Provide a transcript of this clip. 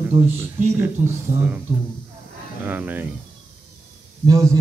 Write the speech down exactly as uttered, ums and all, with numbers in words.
Do Espírito Santo. Amém. Meus